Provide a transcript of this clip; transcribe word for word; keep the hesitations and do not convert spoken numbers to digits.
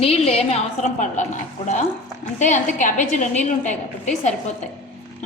నీళ్ళు ఏమీ అవసరం పడలా నాకు కూడా. అంటే అంతే, క్యాబేజీలో నీళ్ళు ఉంటాయి కాబట్టి సరిపోతాయి.